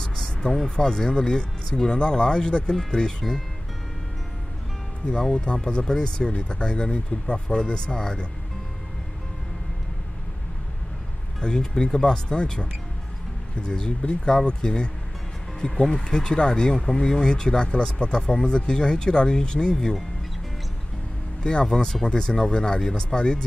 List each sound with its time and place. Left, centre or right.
0.0 s vehicle: centre
0.7 s speech: centre
5.3 s speech: left
11.4 s speech: centre
21.4 s speech: left